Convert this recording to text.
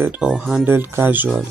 Or handled casually.